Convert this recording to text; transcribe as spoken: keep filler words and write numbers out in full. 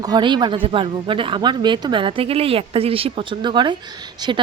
ঘরেই বানাতে পারবো। মানে আমার মেয়ে তো মেলাতে গেলেই একটা জিনিসই পছন্দ করে, সেটা।